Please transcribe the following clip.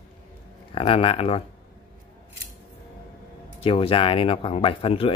Khá là lạ luôn. Chiều dài này nó khoảng 7,5 phân.